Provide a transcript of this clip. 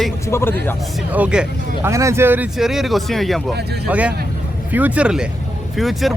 ശുഭപ്രതീക്ഷ. Okay, അങ്ങനെ വെച്ചാൽ ഒരു ചെറിയൊരു ക്വസ്റ്റ്യൻ ചോദിക്കാൻ പോവാം. Okay, ഫ്യൂച്ചറില്ലേ, future.